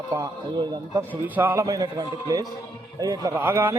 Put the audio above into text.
ఇదంతా సువిశాలమైనటువంటి ప్లేస్. ఇట్లా రాగానే.